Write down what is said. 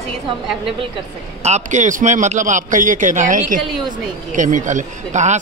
चीज़ हम अवेलेबल कर सकें। आपके इसमें मतलब आपका ये कहना है कि केमिकल यूज नहीं किया। केमिकल है। कहाँ?